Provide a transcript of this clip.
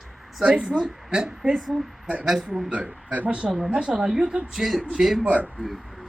Sanki Facebook? He? Facebook. Facebook'um da yok. Facebook. Maşallah maşallah. YouTube. Şeyim var.